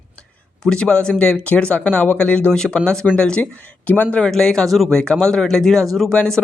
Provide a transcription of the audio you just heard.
पुढची बाजार समिती आहे खेड चाकण. आवक आलेली 250 क्विंटलची. किमान दर भेटला 1000 रुपये, कमाल दर भेटले 1500 रुपये आणि सर्वात.